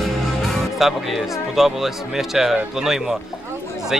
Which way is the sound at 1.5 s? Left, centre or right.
Centre.